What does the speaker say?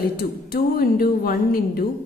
2 2 into 1 into.